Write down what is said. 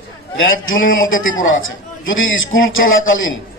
Red জোনের মধ্যে ত্রিপুরা আছে। যদি স্কুল চলাকালীন